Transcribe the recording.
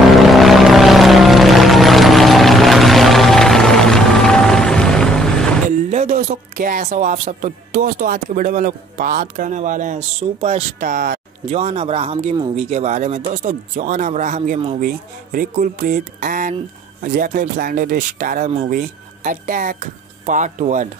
Hello दोस्तों, कैसे हो आप सब। तो दोस्तों आज के वीडियो में लोग बात करने वाले हैं सुपरस्टार जॉन अब्राहम की मूवी के बारे में। दोस्तों जॉन अब्राहम की movie Rakul Preet and Jacqueline Fernandez starrer movie Attack Part 1।